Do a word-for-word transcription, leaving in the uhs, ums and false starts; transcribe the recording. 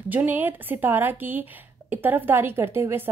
जुनैद सितारा की तरफदारी करते हुए।